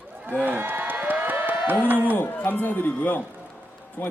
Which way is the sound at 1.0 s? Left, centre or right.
Right.